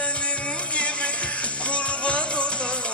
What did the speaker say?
Senin gibi kurban.